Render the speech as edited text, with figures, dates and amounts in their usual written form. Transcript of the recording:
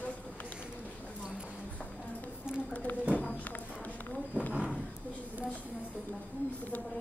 Ласка, представник банку. Представник АТ «Банк Шварцман Георгій» хоче зазначити наступне. Повністю заперечує.